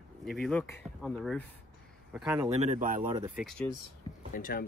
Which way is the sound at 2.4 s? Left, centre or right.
Right.